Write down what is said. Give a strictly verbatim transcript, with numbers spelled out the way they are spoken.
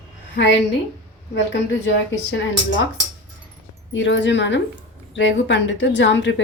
Hi అండి, welcome to Joy Kitchen and Vlogs. ఈరోజు మనం రేగు పండుతో జామ్ ప్రిపేర్.